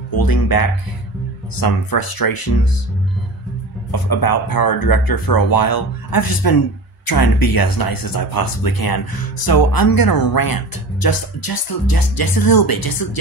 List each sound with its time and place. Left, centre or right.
0.1 s speech: left
3.9 s speech: left